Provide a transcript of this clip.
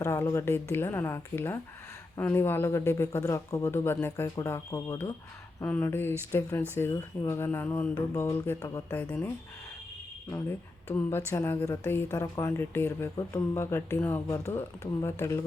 ಆಲೂಗಡ್ಡೆ ಇದ್ದಿಲ್ಲ, ನಾನು ಹಾಕಿಲ್ಲ. ನೀವು ಆಲೂಗಡ್ಡೆ ಬೇಕಾದರೂ ಹಾಕ್ಕೋಬೋದು, ಬದನೆಕಾಯಿ ಕೂಡ ಹಾಕ್ಕೋಬೋದು. ನೋಡಿ, ಇಷ್ಟೇ ಫ್ರೆಂಡ್ಸ್ ಇದು. ಇವಾಗ ನಾನು ಒಂದು ಬೌಲ್ಗೆ ತಗೋತಾ ಇದ್ದೀನಿ. ನೋಡಿ, ತುಂಬ ಚೆನ್ನಾಗಿರುತ್ತೆ. ಈ ಥರ ಕ್ವಾಂಟಿಟಿ ಇರಬೇಕು, ತುಂಬ ಗಟ್ಟಿನೂ ಆಗಬಾರ್ದು, ತುಂಬ ತೆಳ್ಳಗೂ.